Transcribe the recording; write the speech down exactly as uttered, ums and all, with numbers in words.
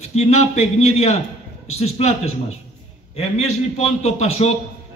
Φτηνά παιχνίδια στις πλάτες μας. Εμείς λοιπόν το ΠΑΣΟΚ.